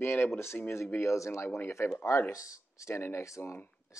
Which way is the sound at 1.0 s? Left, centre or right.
Left.